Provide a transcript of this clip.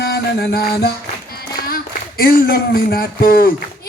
Illuminati.